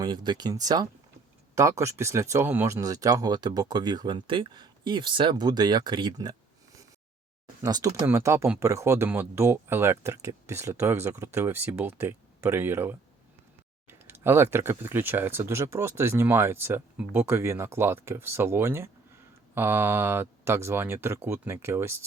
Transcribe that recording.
Їх до кінця. Також після цього можна затягувати бокові гвинти, і все буде як рідне. Наступним етапом переходимо до електрики, після того, як закрутили всі болти, перевірили. Електрика підключається дуже просто, знімаються бокові накладки в салоні, так звані трикутники ось.